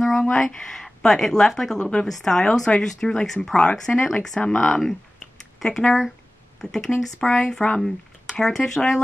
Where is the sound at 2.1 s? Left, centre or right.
Centre.